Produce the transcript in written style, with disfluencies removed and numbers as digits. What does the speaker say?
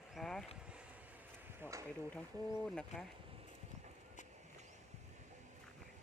ค่ะ ก็ไปดูทั้งพูนนะคะ